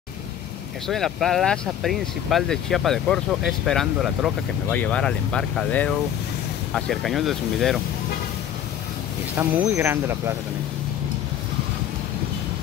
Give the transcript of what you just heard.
Estoy en la plaza principal de Chiapa de Corzo esperando la troca que me va a llevar al embarcadero hacia el Cañón del Sumidero. Y está muy grande la plaza también.